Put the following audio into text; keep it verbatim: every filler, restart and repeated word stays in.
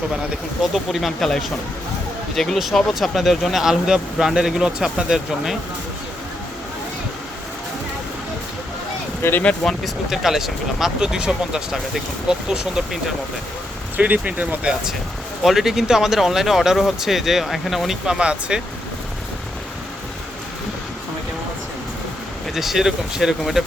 হবে না। দেখুন কত পরিমাণ কালেকশন, যেগুলো সব হচ্ছে আপনাদের জন্য আলহুদা ব্র্যান্ডের, এগুলো হচ্ছে আপনাদের জন্য readymade one piece কুর্তির কালেকশনগুলো মাত্র দুইশো পঞ্চাশ টাকা। দেখুন কত সুন্দর প্রিন্টের মধ্যে, থ্রি ডি প্রিন্টের মধ্যে আছে। অলরেডি কিন্তু আমাদের অনলাইনে অর্ডারও হচ্ছে, যে এখানে অনেক মামা আছে। সবাই কেমন আছেন? এই যে সেরকম সেরকম এটা।